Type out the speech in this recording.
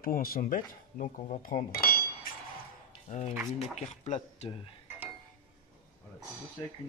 On s'embête, donc on va prendre une équerre plate. Voilà, je vais bosser avec une